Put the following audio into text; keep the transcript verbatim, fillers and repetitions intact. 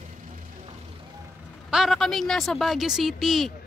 Para kaming nasa Baguio City.